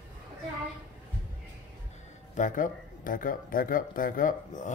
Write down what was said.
Okay. Back up, back up, back up, back up.